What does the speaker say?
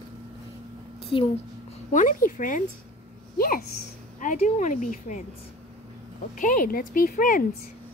Do you want to be friends? Yes, I do want to be friends. Okay, let's be friends.